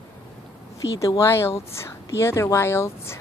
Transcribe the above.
Feed the wilds, the other wilds.